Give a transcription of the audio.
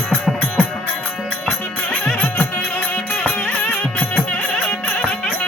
(no speech)